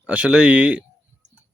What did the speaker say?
আসলেই।